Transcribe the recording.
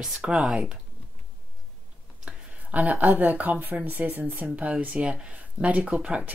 Prescribe. And at other conferences and symposia, medical practitioners.